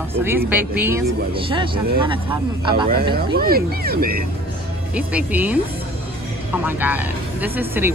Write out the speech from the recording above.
So these baked beans, shush, I'm trying to tell them about the baked beans. Damn it. These baked beans, oh my God. This is City.